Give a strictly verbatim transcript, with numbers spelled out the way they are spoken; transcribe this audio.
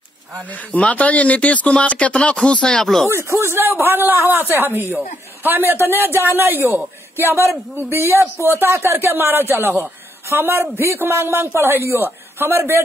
माता जी, नीतीश कुमार कितना खुश हैं आप लोग? खुश खुश नहीं, भांगला हवा से हम ही हो। हम इतने जाने हो कि हमर बीए पोता करके मारल चल हो, हमर भीख मांग मांग पढ़लियो, हमर बेटा।